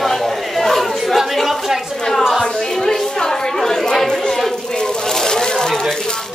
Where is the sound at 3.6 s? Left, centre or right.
Centre.